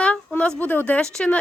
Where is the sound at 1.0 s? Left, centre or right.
Centre.